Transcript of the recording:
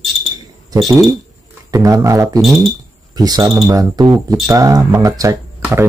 Jadi dengan alat ini bisa membantu kita mengecek rem.